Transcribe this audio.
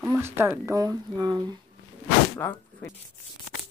I'm gonna start doing some Roblox videos.